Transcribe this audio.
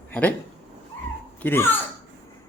হ্যাঁ রে, কি রে?